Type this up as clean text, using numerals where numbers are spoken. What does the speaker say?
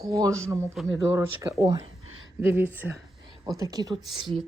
Кожному помідорочка. О, дивіться, отакий тут цвіт.